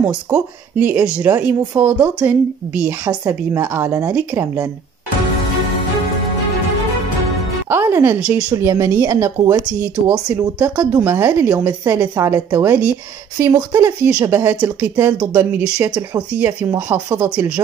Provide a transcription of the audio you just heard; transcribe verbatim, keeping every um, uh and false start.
موسكو لإجراء مفاوضات بحسب ما أعلن الكرملين. أعلن الجيش اليمني أن قواته تواصل تقدمها لليوم الثالث على التوالي في مختلف جبهات القتال ضد الميليشيات الحوثية في محافظة الجوف.